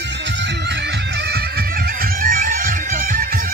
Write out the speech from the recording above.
(no speech)